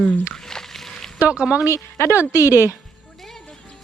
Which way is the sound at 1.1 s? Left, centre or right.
Right.